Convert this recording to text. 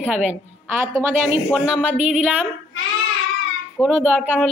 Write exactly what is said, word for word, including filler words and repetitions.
খাবেন। আর তোমাদের আমি ফোন নাম্বার দিয়ে দিলাম, কোনো দরকার হলে।